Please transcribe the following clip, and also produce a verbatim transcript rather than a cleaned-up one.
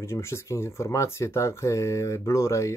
Widzimy wszystkie informacje, tak, Blu-ray.